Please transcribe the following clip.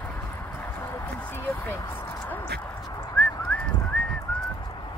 So they can see your face. Oh.